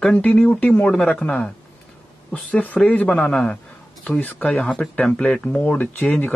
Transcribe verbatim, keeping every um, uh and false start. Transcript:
Continuity mode में रखना है, उससे फ्रेज बनाना है, तो इसका यहाँ पे template mode change.